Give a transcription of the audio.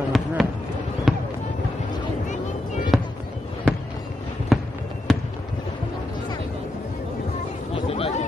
ありますね。